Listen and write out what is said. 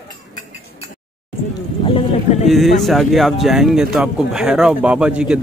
अलग अलग कलर। इधर से आगे आप जाएंगे तो आपको भैरव बाबा जी के।